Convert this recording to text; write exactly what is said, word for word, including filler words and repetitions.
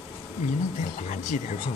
你能再拉几点吗？